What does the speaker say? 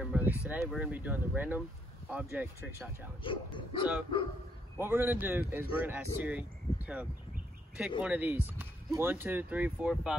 Brothers. Today we're going to be doing the random object trick shot challenge. So what we're going to do is we're going to ask Siri to pick one of these. 1, 2, 3, 4, 5,